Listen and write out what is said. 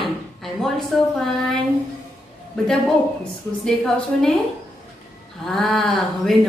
I am also fine. બધા બહુ ખુશ ખુશ દેખાવ છો ને? હા, હવે.